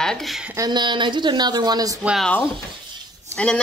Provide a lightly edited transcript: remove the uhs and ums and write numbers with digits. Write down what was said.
And then I did another one as well. And in